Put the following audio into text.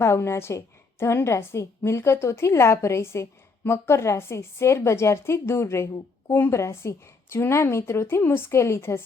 સંભાવના છે. ધન રાશિ, મિલકતોથી લાભ રહેશે. મકર રાશિ, શેરબજારથી દૂર રહેવું. કુંભ રાશિ, જૂના મિત્રોથી મુશ્કેલી થશે.